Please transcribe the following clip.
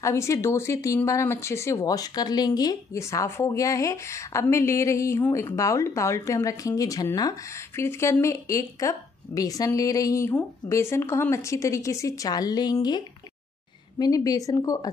अब इसे 2 से 3 बार हम अच्छे से वॉश कर लेंगे। ये साफ़ हो गया है। अब मैं ले रही हूँ एक बाउल। बाउल पे हम रखेंगे झन्ना। फिर इसके बाद मैं 1 कप बेसन ले रही हूँ। बेसन को हम अच्छी तरीके से चाल लेंगे। मैंने बेसन को